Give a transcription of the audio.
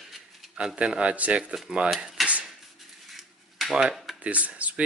And then I check that this switch.